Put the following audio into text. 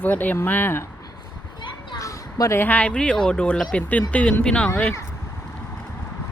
เวิร์ดเอมมา บ่ได้ถ่ายวิดีโอโดนละเป็นตื่นๆพี่น้องเอ้ย